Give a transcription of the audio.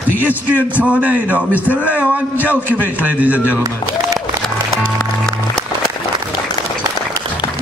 The Istrian Tornado, Mr. Leo Anđelković, ladies and gentlemen.